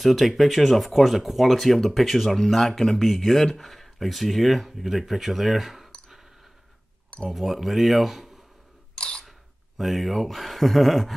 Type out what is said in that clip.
Still take pictures. Of course, the quality of the pictures are not going to be good. Like see here, you can take picture there or video. There you go.